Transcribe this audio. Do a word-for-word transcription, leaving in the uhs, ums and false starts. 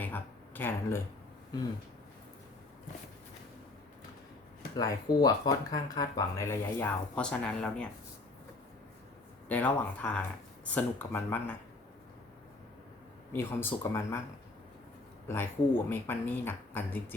ครับ แค่นั้นเลย อืม หลายคู่อ่ะค่อนข้างคาดหวังในระยะยาว เพราะฉะนั้นแล้วเนี่ย ในระหว่างทางอะสนุกกับมันบ้างนะ มีความสุขกับมันบ้าง หลายคู่ make money หนักกันจริงๆ